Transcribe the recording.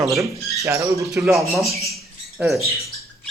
Alırım. Yani öbür türlü almam. Evet.